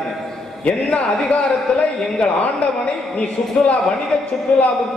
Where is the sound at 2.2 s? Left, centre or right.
Left.